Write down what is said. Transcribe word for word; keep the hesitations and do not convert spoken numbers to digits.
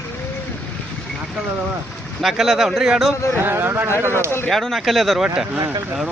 ನಾಲ್ಕಲ್ಲ ಅದಾವನ್ರಿ ಎರಡು? ಎರಡು ನಾಲ್ಕಲ್ಲಿ ಅದಾರ ಒಟ್ಟು.